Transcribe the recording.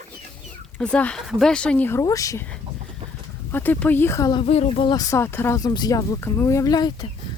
За бешені гроші. А ти поїхала, вирубала сад разом з яблуками, уявляєте?